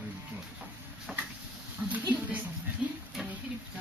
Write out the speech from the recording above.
フィリップさんね。フィリップさん。